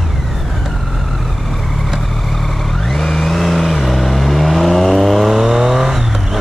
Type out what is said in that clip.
(no speech)